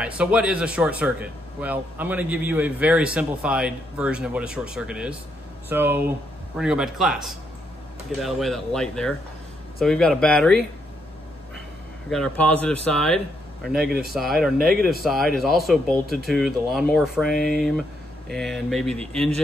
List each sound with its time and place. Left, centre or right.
0.0 s speech: centre
12.1 s speech: centre
13.7 s speech: right
14.1 s speech: centre